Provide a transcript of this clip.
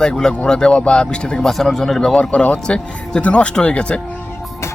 এগুলো ঘোড়া দেওয়া বা বৃষ্টি থেকে বাঁচানোর জন্য ব্যবহার করা হচ্ছে, যেহেতু নষ্ট হয়ে গেছে।